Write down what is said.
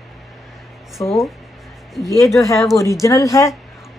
सो ये जो है वो ओरिजिनल है।